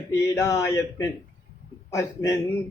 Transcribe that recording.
పీడా యస్మిన్ అస్మిన్.